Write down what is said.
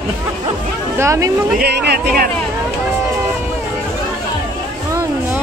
Daming mga... Sige, ingat, ingat. Oh no.